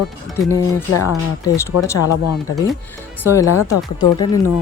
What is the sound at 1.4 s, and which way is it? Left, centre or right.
Speech, centre.